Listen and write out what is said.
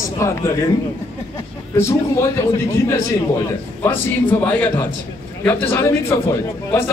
Ex-Partnerin besuchen wollte und die Kinder sehen wollte, was sie ihm verweigert hat. Ihr habt das alle mitverfolgt. Was